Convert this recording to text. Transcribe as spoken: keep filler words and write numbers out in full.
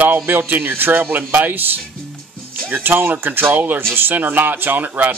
All built in your treble and bass. Your toner control, there's a center notch on it right